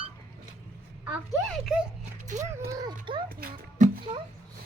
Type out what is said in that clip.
Okay.